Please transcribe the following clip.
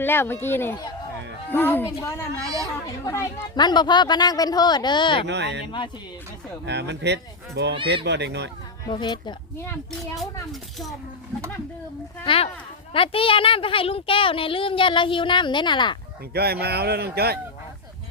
แล้วเมื่อกี้นี่ มันบ่พอปะนางเป็นโทษเด้อ เด็กน้อย มันเผ็ดบ่เผ็ดบ่เด็กน้อย บ่เพชรเด้อ มีน้ำเกี๊ยวน้ำชมแล้วก็น้ำดื่มค่ะ อ้าวลาตี้เอาน้ำไปให้ลุงแก้วในลืมยันเราหิวน้ำได้น่ะล่ะ น้องจ้อยมาเอาเด้อน้องจ้อย